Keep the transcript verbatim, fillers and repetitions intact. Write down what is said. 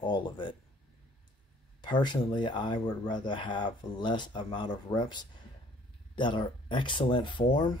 All of it. Personally, I would rather have less amount of reps that are excellent form.